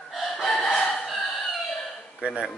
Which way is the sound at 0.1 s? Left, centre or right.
Centre.